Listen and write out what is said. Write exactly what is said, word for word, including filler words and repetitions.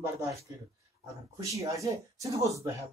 बर्दाश्त करित। अगर खुशी आसे सह तہِ گوٚژھُس بہٕ ہٮ۪کُن۔